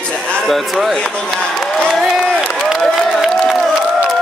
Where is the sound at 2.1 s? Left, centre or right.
Centre.